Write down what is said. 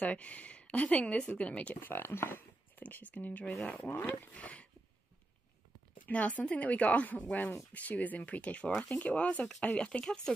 So I think this is going to make it fun. I think she's going to enjoy that one. Now, something that we got when she was in pre-K4, I think it was. I think I've still